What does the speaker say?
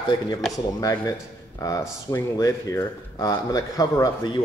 And you have this little magnet swing lid here. I'm going to cover up the